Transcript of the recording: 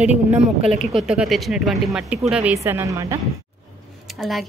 Already ఉన్న మొక్కలకి కొత్తగా తెచ్చినటువంటి మట్టి కూడా వేసాను అనమాట. అలాగే.